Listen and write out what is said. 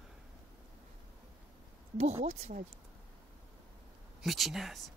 Bohóc vagy? Mit csinálsz?